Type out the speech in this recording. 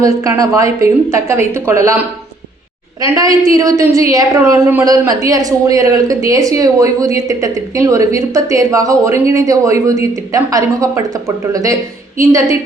வாய்ப்பையும் தக்க வைத்துக் கொள்ளலாம். 2025 ஏப்ரல் 1 முதல் மத்திய அரசு ஊழியர்களுக்கு தேசிய ஓய்வூதிய திட்டத்தின் கீழ் ஒரு விருப்ப தேர்வாக ஒருங்கிணைந்த ஓய்வூதிய திட்டம் அறிமுகப்படுத்தப்பட்டுள்ளது. இந்த திட்டம்.